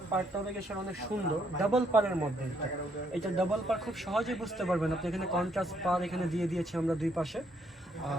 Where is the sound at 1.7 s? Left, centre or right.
Centre.